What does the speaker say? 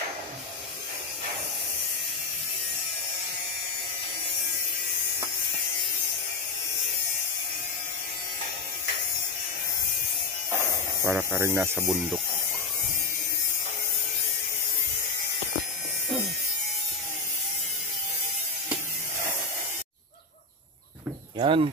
Para ka rin nasa bundok. Yan.